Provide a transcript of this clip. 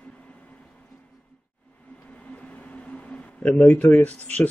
No i to jest wszystko.